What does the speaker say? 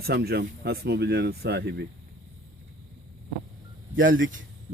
Amcam, Has Mobilya'nın sahibi. Geldik.